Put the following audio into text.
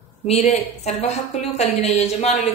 మీరే సర్వహక్కులు కలిగిన యజమానులు.